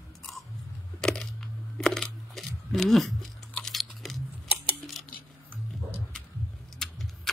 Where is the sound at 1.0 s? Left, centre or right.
Centre.